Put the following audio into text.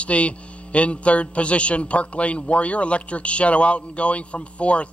In third position, Park Lane Warrior, Electric Shadow out and going from fourth.